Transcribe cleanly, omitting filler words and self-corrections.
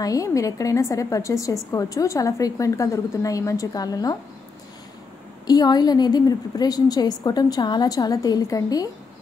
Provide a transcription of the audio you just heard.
మీరు ఎక్కడైనా సరే పర్చేస్ చేసుకోవచ్చు. చాలా ఫ్రీక్వెంట్గా దొరుకుతున్నాయి ఈ మధ్య కాలంలో. ఈ ఆయిల్ అనేది మీరు ప్రిపరేషన్ చేసుకోవటం చాలా చాలా తేలికండి.